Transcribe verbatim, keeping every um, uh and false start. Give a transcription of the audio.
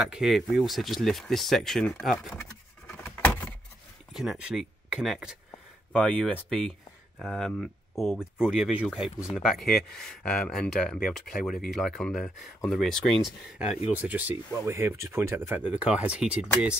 Back here, we also just lift this section up. You can actually connect via U S B um, or with audio visual cables in the back here, um, and, uh, and be able to play whatever you like on the on the rear screens. Uh, you'll also just see, while we're here, we'll just point out the fact that the car has heated rear